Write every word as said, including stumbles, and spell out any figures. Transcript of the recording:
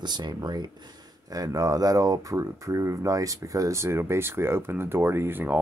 The same rate. And uh, that'll pr- prove nice because it'll basically open the door to using all.